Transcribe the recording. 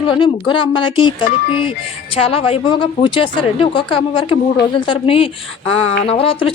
ముగ్గురు అమ్మలకి కలిపి చాలా వైభవంగా పూజ చేస్తారండి. ఒక్కొక్క అమ్మవారికి 3 రోజుల తరపుని నవరాత్రులు.